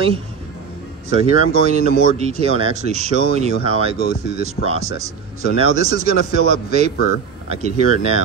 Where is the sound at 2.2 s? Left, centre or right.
Right.